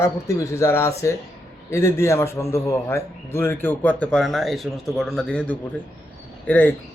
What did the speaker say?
পাড়া প্রতিবেশী যারা আছে এদের দিয়ে আমার সন্দেহ হয়, দূরের কেউ করতে পারে না এই সমস্ত ঘটনা দিনে দুপুরে এরাই।